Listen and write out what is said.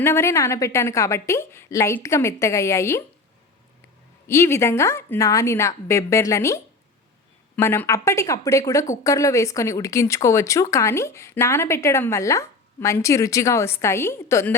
అవరే నానబెట్టాను కాబట్టి లైట్గా మెత్తగా అయ్యాయి. ఈ విధంగా నానిన బెబ్బెర్లని మనం అప్పటికప్పుడే కూడా కుక్కర్లో వేసుకొని ఉడికించుకోవచ్చు. కానీ నానబెట్టడం వల్ల మంచి రుచిగా వస్తాయి.